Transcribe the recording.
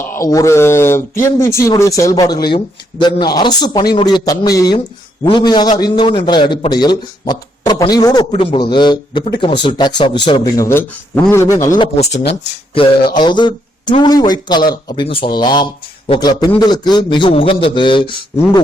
ஒரு டிஎன்பிஎஸ்சியினுடைய செயல்பாடுகளையும் தென் அரசு பணியினுடைய தன்மையையும் முழுமையாக அறிந்தவன் என்ற அடிப்படையில் மற்ற பணிகளோடு ஒப்பிடும் பொழுது deputy commercial tax officer அப்படிங்கிறது உண்மையிலுமே நல்ல போஸ்ட்டுங்க. அதாவது truly white collar அப்படின்னு சொல்லலாம். ஓகே, பெண்களுக்கு மிக உகந்தது. உங்க